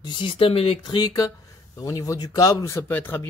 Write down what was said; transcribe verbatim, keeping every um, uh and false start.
du système électrique, au niveau du câble, ou ça peut être abîmé.